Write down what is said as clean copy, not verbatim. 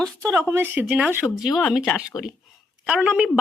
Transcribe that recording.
সমস্ত রকমের সিজনাল সবজিও আমি চাষ করি, কারণ আমি।